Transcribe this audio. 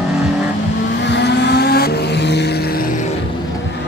(no speech)